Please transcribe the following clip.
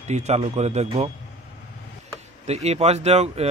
চালু করে দেখব। তো এই পাশ দিয়েও।